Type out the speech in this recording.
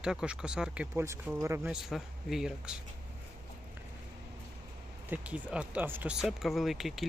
Також косарки польського виробництва Virax. Такі автосцепка велика.